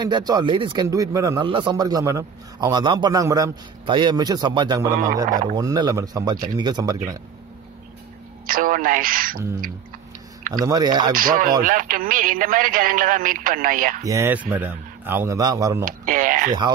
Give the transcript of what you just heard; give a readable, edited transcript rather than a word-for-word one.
That's all. Ladies can do it, madam. நல்லா சம்பாதிக்கலாம் madam. அவங்க அதான் பண்ணாங்க மேடம். தைய மிஷின் சம்பாதிச்சாங்க மேடம். அவங்க வேற ஒன்றும் இல்லை மேடம், சம்பாதிச்சாங்க, இன்னைக்கும் சம்பாதிக்கிறாங்க. So nice. அந்த மாதிரி I got all. Love to meet. இந்த மாதிரி ஜனங்களை தான் மீட் பண்ணோம் ஐயா. எஸ் மேடம், அவங்க தான் வரணும். Yeah. See how.